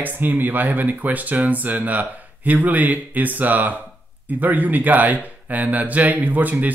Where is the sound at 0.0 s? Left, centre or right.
Right.